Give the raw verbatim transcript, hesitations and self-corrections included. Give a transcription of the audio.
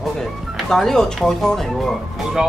OK，但係呢個菜湯嚟嘅喎。冇錯。